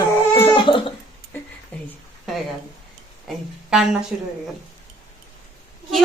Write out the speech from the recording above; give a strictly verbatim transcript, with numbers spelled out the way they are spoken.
এই হয়ে গেল, এই কান্না শুরু হয়ে গেল। কি?